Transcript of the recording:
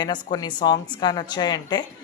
కొన్ని సాంగ్స్ కానీ వచ్చాయంటే.